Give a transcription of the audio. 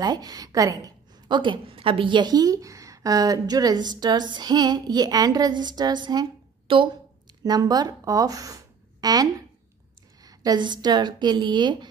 करेंगे। ओके, अब यही जो रजिस्टर्स हैं ये एन रजिस्टर्स हैं, तो number of N register के लिए।